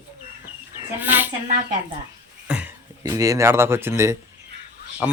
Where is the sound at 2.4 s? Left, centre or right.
Centre.